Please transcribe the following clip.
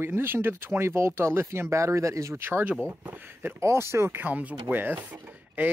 In addition to the 20-volt lithium battery that is rechargeable, it also comes with a